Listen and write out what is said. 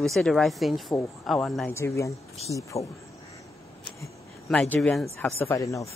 We say the right thing for our Nigerian people. Nigerians have suffered enough.